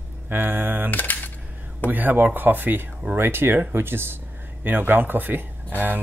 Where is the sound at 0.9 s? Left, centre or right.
Left.